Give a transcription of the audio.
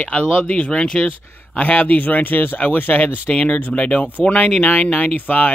I love these wrenches. I have these wrenches. I wish I had the standards, but I don't. $499.95.